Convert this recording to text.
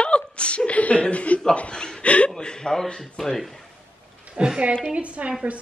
Couch. It's on the couch, it's like... Okay, I think it's time for